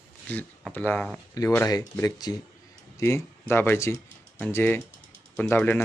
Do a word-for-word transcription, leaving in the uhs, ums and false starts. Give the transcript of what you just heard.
आपला लिव्हर आहे ब्रेकची, ती दाबायची. म्हणजे आपण दाबल्यानंतर.